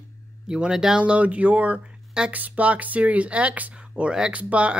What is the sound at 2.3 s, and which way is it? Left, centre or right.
Speech, right.